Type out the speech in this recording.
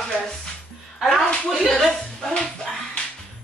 Dress. I don't put it.